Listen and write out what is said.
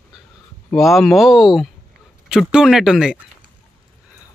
వామ్మో, చుట్టూ ఉన్నట్టుంది.